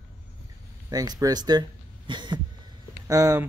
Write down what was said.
Thanks, Brister.